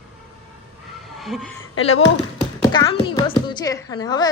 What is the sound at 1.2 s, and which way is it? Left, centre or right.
Speech, centre.